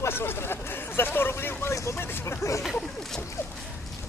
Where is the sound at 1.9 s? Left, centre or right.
Left.